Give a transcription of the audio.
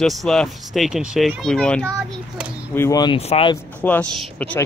Just left Steak and Shake. We won 5 plush, which I